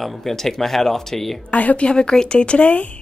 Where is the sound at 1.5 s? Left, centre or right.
Left.